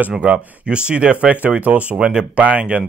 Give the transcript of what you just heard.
Seismogram. You see the effect of it also when they bang and